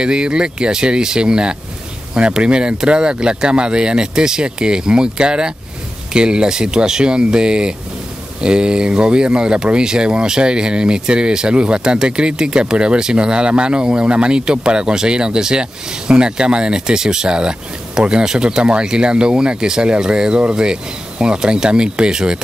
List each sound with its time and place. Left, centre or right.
0.0 s speech: centre